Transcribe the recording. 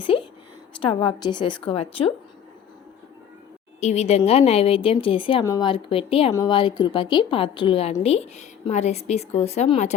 Stove off చేసేసుకోవచ్చు. ఈ విధంగా నైవేద్యం చేసి అమ్మవారికి పెట్టి అమ్మవారి కృపకి పాత్రులు కండి. మా రెసిపీస్ కోసం మా.